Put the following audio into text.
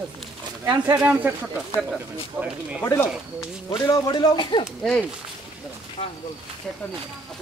And set ছোট্ট সেটটা। Body লও, বডি লও, বডি লও। এই। হ্যাঁ, বল। সেটটা নিয়ে।